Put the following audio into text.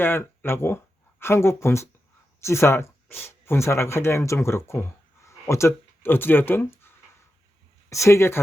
코리아라고 한국 본사라고 하기에는 좀 그렇고 어찌되었든 세계.